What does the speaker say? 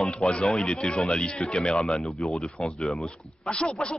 33 ans, il était journaliste caméraman au bureau de France 2 à Moscou.